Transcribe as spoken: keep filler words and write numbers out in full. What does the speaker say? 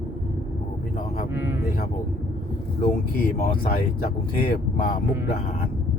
โอ้พี่น้องครับ อืม นี่ครับผม ลุงขี่มอไซค์จากกรุงเทพมามุกดาหาร